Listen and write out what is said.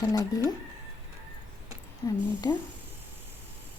লাগিয়ে আমি এটা।